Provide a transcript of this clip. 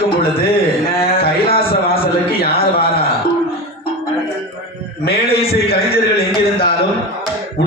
பொழுது கைலாச வாசலுக்கு யார் வாரா? மேலை இசை கலைஞர்கள் எங்கிருந்தாலும்.